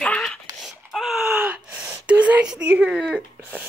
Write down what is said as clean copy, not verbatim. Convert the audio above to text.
Those actually hurt.